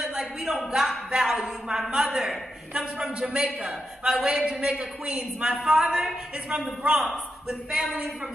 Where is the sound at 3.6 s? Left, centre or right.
Centre.